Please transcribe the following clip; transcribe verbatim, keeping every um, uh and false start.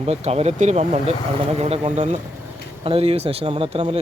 മുമ്പ് കവരത്തിൽ പമ്പുണ്ട്, അവിടെ നിന്നൊക്കെ ഇവിടെ കൊണ്ടുവന്ന് ആണ് അവർ യൂസ്. പക്ഷേ നമ്മുടെ അത്ര വലിയ.